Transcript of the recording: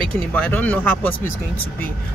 Making it, but I don't know how possible it's going to be.